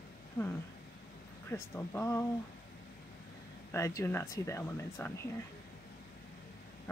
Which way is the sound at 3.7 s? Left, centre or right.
Centre.